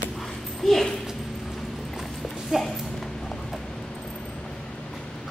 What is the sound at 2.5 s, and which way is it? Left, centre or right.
Speech, centre.